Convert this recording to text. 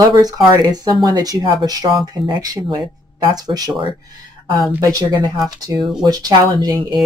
Lover's card is someone that you have a strong connection with, that's for sure. But you're going to have to, what's challenging